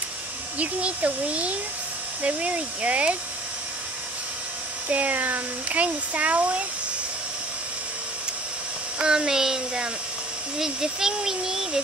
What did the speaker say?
You can eat the leaves. They're really good. They're kind of sour. The thing we need is